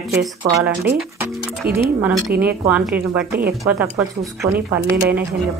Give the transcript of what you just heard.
చేసుకోవాలండి. ఇది మనం తినే క్వాంటిటీని బట్టి ఎక్కువ తక్కువ చూసుకొని పల్లీలైనా శనగ.